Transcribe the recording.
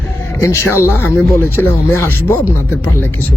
ইনশাআল্লাহ আমি বলেছিলাম আমি আসবো, আপনাদের পারলে কিছু।